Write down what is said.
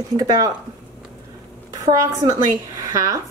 I think about approximately half.